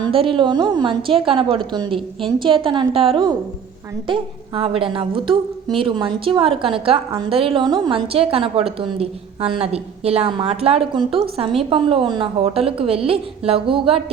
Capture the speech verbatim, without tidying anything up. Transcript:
అందరిలోనూ మంచే కనపడుతుంది. ఎంచేతనంటారు? అంటే ఆవిడ నవ్వుతూ మీరు మంచివారు కనుక అందరిలోనూ మంచే కనపడుతుంది అన్నది. ఇలా మాట్లాడుకుంటూ సమీపంలో ఉన్న హోటలుకు వెళ్ళి లఘువుగా.